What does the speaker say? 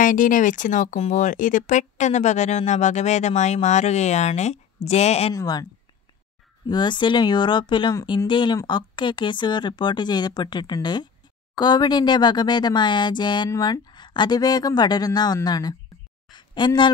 19 വെച്ച് നോക്കുമ്പോൾ ഇത് പെട്ടെന്ന് പകരുന്ന വകഭേദമായി മാറുകയാണ് JN.1. US-ലും യൂറോപ്പിലും ഇന്ത്യയിലും ഒക്കെ കേസുകൾ റിപ്പോർട്ട് ചെയ്യപ്പെട്ടിട്ടുണ്ട്. കോവിഡിന്റെ വകഭേദമായ JN.1 അതിവേഗം പടരുന്ന ഒന്നാണ്. എന്നാൽ